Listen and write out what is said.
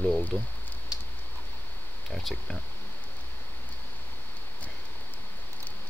Oldu. Gerçekten.